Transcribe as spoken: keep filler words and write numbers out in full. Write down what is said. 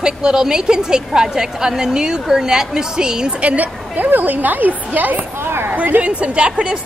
Quick little make and take project on the new Bernette machines, and they're really nice. Yes, they are. We're doing some decorative